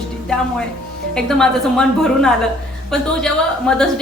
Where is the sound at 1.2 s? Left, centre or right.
Centre.